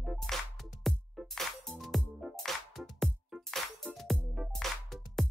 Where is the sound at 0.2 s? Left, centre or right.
Centre.